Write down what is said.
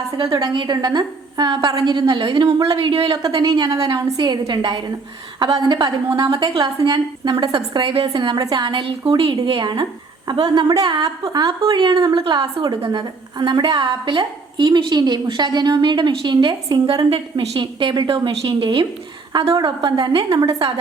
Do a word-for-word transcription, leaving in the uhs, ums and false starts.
ക്ലാസ്സുകൾ തുടങ്ങിയിട്ടുണ്ടെന്ന് ആ, പറഞ്ഞിരുന്നല്ലോ. ഇതിനു മുമ്പുള്ള വീഡിയോയിലൊക്കെ തന്നെ ഞാനത് അനൗൺസ് ചെയ്തിട്ടുണ്ടായിരുന്നു. അപ്പോൾ അതിന്റെ പതിമൂന്നാമത്തെ ക്ലാസ് ഞാൻ നമ്മുടെ സബ്സ്ക്രൈബേഴ്സിന് നമ്മുടെ ചാനലിൽ കൂടി ഇടുകയാണ്. അപ്പോൾ നമ്മുടെ ആപ്പ് ആപ്പ് വഴിയാണ് നമ്മൾ ക്ലാസ് കൊടുക്കുന്നത്. നമ്മുടെ ആപ്പിൽ ഈ മെഷീന്റെയും ഉഷാ ജനോമിയുടെ മെഷീന്റെ, സിംഗറിന്റെ machine, table top മെഷീന്റെയും അതോടൊപ്പം തന്നെ നമ്മുടെ സാധാ.